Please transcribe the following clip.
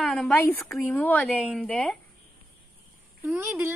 കാണുമ്പോ ഐസ്ക്രീം പോലെ ഉണ്ട്. ഇനി ഇതിൽ